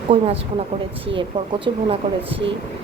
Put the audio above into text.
কই মাছ ভুনা করেছি, এরপর কচু ভুনা করেছি।